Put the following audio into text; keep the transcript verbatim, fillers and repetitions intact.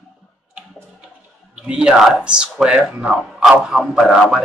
We are square now. अब हम बराबर।